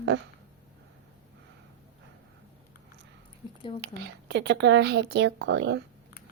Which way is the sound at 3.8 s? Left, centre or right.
Right.